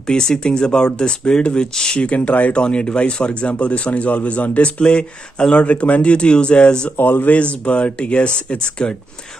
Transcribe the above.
Basic things about this build which you can try it on your device. For example, this one is always on display. I'll not recommend you to use as always, but yes, it's good.